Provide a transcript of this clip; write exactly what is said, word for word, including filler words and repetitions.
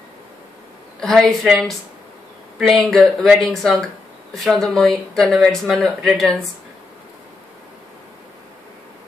Hi friends, playing a wedding song from the movie Tanu Weds Manu Returns.